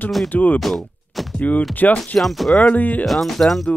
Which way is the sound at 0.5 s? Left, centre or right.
Centre.